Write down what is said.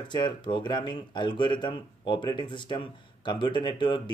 Programming, algorithm, operating system, computer network,